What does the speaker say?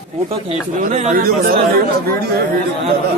Photo खींच लो ना यार। वीडियो।